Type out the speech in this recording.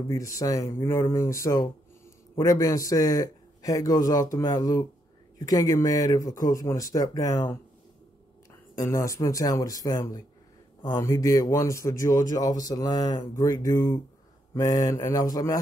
Be the same. You know what I mean? So, with that being said, hat goes off to Matt Luke. You can't get mad if a coach want to step down and spend time with his family. He did wonders for Georgia, offensive line, great dude, man. And I was like, man, I